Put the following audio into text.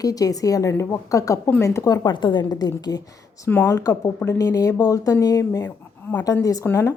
చేసేయాలండి. ఒక్క కప్పు మెంతికూర పడుతుందండి దీనికి, స్మాల్ కప్పు. ఇప్పుడు నేను ఏ బౌల్తో మటన్ తీసుకున్నానో.